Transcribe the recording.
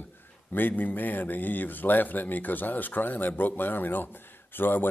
Made me mad, and he was laughing at me because I was crying. I broke my arm, you know. So I went.